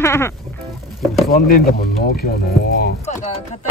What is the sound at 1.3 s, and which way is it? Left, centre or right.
Speech, left.